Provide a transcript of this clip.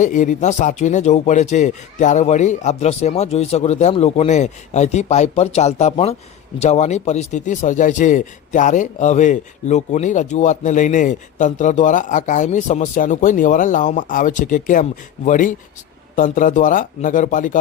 એ રીતના સાચવીને જવું પડે છે. ત્યારે વળી આપ દ્રશ્યમાં જોઈ શકો છો તેમ લોકોને અહીંથી પાઇપ પર ચાલતા પણ જવાની પરિસ્થિતિ સર્જાય છે. ત્યારે હવે લોકોની રજૂઆતને લઈને તંત્ર દ્વારા આ કાયમી સમસ્યાનું કોઈ નિવારણ લાવવામાં આવે છે કે કેમ? વળી તંત્ર દ્વારા નગરપાલિકા.